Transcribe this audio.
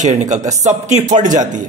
शेर निकलता है, सबकी फट जाती है।